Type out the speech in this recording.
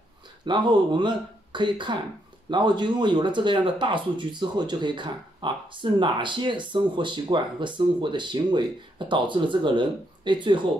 然后我们可以看，然后就因为有了这个样的大数据之后，就可以看啊，是哪些生活习惯和生活的行为导致了这个人，最后。